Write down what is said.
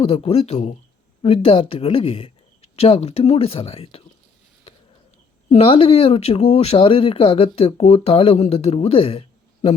ಕುರಿತು ವಿದ್ಯಾರ್ಥಿಗಳಿಗೆ ಜಾಗೃತಿ ಮೂಡಿಸಲಾಯಿತು. ನಾಲಿಗೆಯ ರುಚಿಗೂ ಶಾರೀರಿಕ ಅಗತ್ಯಕ್ಕೂ ತಾಳೆ ಹೊಂದದಿರುವುದೇ ನಮ್ಮ.